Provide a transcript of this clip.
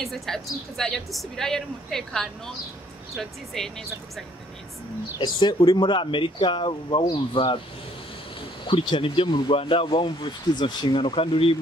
Neza cyane, tukazajya dusubirayo ari umutekano, turabyizeye neza ko bizagenda neza. Ese uri muri Amerika uba wumva ukurikirana ibyo mu Rwanda, uba wumva ufite izo nshingano kandi uri?